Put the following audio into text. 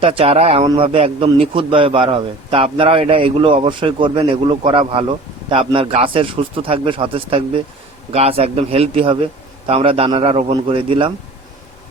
চারা এমনভাবে একদম নিখুঁতভাবে বার হবে। তা আপনারাও এগুলো অবশ্যই করবেন, এগুলো করা ভালো। তা আপনার গাছের সুস্থ থাকবে, সতেজ থাকবে, গাছ একদম হেলদি হবে। তা আমরা দানাটা রোপণ করে দিলাম।